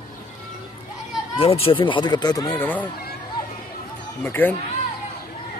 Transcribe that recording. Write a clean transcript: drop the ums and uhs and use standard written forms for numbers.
زي ما أنتم شايفين الحديقة بتاعتهم اهي يا جماعة، المكان.